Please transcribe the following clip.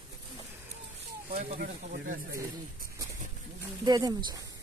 दे दे मुझे।